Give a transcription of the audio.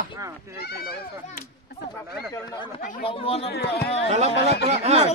Pala, pala, pala.